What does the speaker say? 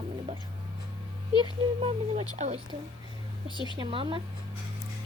Не бачу. Їхньої мами не бачу. А ось там. Ось їхня мама.